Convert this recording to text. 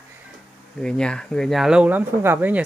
Người nhà lâu lắm không gặp ấy nhỉ.